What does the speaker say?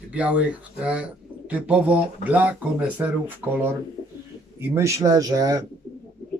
Białych, te typowo dla koneserów kolor i myślę, że